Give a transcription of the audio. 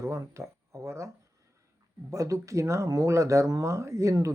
ಅಂತ. ಅವರ ಬದುಕಿನ ಮೂಲ ಧರ್ಮ ಎಂದು.